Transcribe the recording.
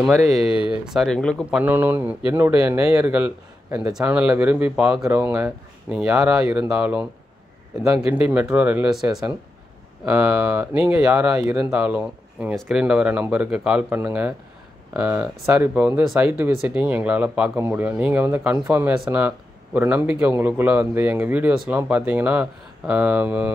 இது மாதிரி சார் எங்களுக்கும் பண்ணணும்னு என்னுடைய நேயர்கள் இந்த சேனலை விரும்பி பார்க்குறவங்க நீங்கள் யாராக இருந்தாலும், இதுதான் கிண்டி metro railway station. நீங்கள் யாராக இருந்தாலும் நீங்கள் ஸ்க்ரீனில் வர நம்பருக்கு கால் பண்ணுங்கள். சார் இப்போ வந்து சைட்டு விசிட்டிங் எங்களால் பார்க்க முடியும். நீங்கள் வந்து கன்ஃபர்மேஷனாக ஒரு நம்பிக்கை உங்களுக்குள்ளே வந்து எங்கள் வீடியோஸ்லாம் பார்த்தீங்கன்னா.